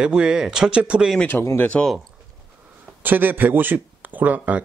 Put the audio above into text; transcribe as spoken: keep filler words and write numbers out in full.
내부에 철제 프레임이 적용돼서 최대 백오십 아,